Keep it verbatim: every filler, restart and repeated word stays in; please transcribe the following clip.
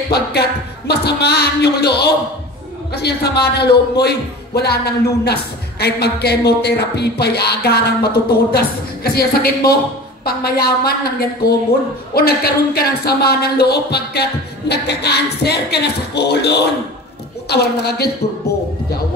Pagkat masama ang iyong loob. Kasi ang sama ng loob mo'y wala nang lunas. Kahit mag-chemotherapy pa'y agarang matutodas. Kasi ang sakit mo, pangmayaman lang yan common. O nagkaroon ka ng sama ng loob pagkat nagka-cancer ka na sa colon. Puta, walang nakaget, turbo. Yawa.